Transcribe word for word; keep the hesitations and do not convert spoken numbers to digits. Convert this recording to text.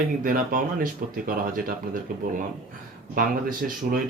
Banking দেনা পাওনা নিষ্পত্তি করা হয়, যেটা আপনাদেরকে বললাম। বাংলাদেশের ষোলোই।